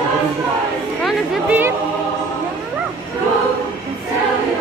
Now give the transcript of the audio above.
Mana deketin? Janganlah.